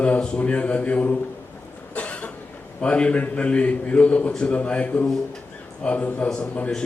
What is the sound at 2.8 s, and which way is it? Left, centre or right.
A man's voice, centre.